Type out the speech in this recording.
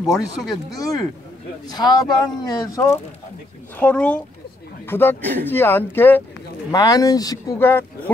머릿속에 늘 사방에서 서로 부닥치지 않게 많은 식구가.